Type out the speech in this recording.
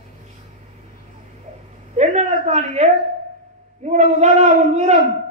என்ன தானியே, இவ்வளவுதானா உன் வீரம்?